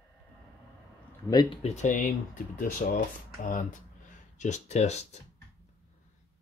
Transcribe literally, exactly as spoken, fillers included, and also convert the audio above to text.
It might be time to put this off and just test.